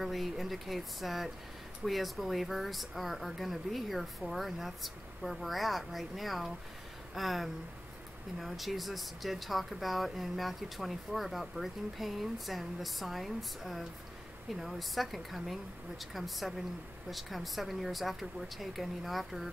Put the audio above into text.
Indicates that we as believers are going to be here for, and that's where we're at right now. You know, Jesus did talk about in Matthew 24 about birthing pains and the signs of, you know, his second coming, which comes 7 years after we're taken, you know, after